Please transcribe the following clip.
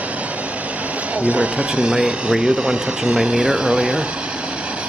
Were you the one touching my meter earlier?